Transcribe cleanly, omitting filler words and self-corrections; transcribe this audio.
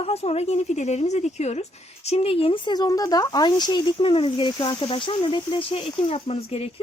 Daha sonra yeni fidelerimizi dikiyoruz. Şimdi yeni sezonda da aynı şeyi dikmememiz gerekiyor arkadaşlar. Nöbetleşe ekim yapmanız gerekiyor.